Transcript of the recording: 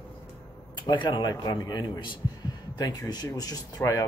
I kind of like Qaraamiga anyways. Thank you. It was just a try out.